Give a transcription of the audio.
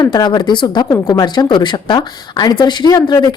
यंत्रावरती सुद्धा कुंकुमार्चन करू शकता. आणि जर श्रीयंत्र देखील